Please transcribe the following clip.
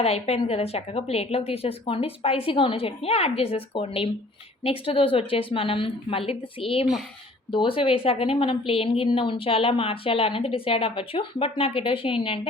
అది అయిపోయింది కదా, చక్కగా ప్లేట్లోకి తీసేసుకోండి. స్పైసీగా ఉన్న చట్నీ యాడ్ చేసేసుకోండి. నెక్స్ట్ దోశ వచ్చేసి మనం మళ్ళీ సేమ్ దోశ వేసాకనే మనం ప్లేన్ గిన్నె ఉంచాలా మార్చాలా అనేది డిసైడ్ అవ్వచ్చు. బట్ నాకు ఎటోషి ఏంటంటే.